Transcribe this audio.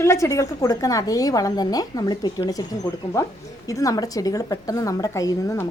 ഉള്ള ചെടികൾക്ക് കൊടുക്കുന്ന അതേ വളം തന്നെ നമ്മൾ പെറ്റൂണിയ ചെടിക്കും കൊടുക്കുമ്പം ഇത് നമ്മുടെ ചെടികൾ പെട്ടെന്ന് നമ്മുടെ കയ്യിൽ നിന്ന് നമുക്ക്